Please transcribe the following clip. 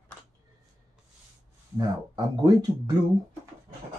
Now I'm going to glue.